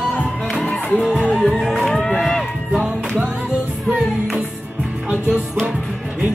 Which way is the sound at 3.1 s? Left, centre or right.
Right.